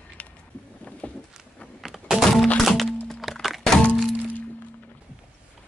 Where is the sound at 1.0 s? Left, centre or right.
Left.